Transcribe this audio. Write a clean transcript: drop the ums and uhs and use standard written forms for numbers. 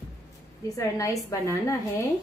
These are nice banana, hey?